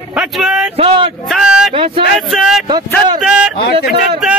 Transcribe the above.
55, 60, 60, 65, 70, 75।